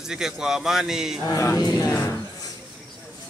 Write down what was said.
Zike kwa amani. Amina.